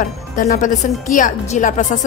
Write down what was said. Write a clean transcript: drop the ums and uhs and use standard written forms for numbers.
धरना प्रदर्शन किया। जिला प्रशासन।